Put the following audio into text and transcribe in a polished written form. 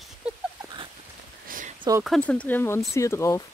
So, konzentrieren wir uns hier drauf.